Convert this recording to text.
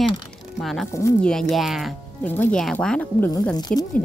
Mà nó cũng vừa già, đừng có già quá, nó cũng đừng có gần chín thì.